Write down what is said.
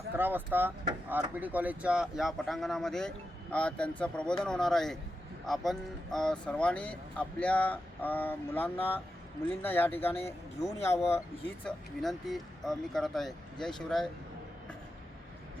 11 वाजता RPD कॉलेजच्या या पटांगणामध्ये त्यांचं प्रबोधन होणार आहे. आपण सर्वांनी आपल्या मुलांना, मुलींना या ठिकाणी घेऊन यावं हीच विनंती मी करत आहे. जय शिवराय.